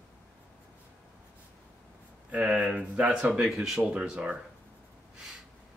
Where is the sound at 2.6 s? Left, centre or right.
Centre.